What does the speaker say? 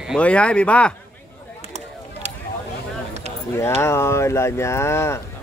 12-13. Nhã ơi là Nhã.